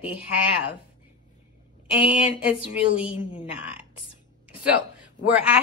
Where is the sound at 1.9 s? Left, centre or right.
Centre.